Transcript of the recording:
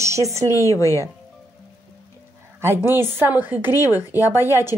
Счастливые. Одни из самых игривых и обаятельных.